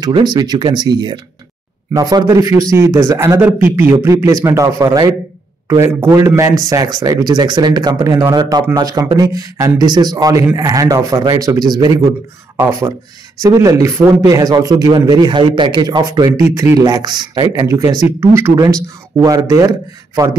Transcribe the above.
Students, which you can see here. Now further, if you see, there's another PPO, pre-placement offer, right, to Goldman Sachs, right, which is excellent company and one of the top-notch company, and this is all in hand offer, right, so which is very good offer. Similarly, PhonePe has also given very high package of 23 lakhs, right, and you can see two students who are there for